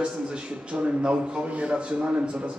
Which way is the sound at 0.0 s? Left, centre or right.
Right.